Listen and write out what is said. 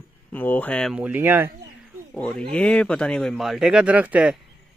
वो हैं मूलियाँ और ये पता नहीं कोई माल्टे का दरख्त है।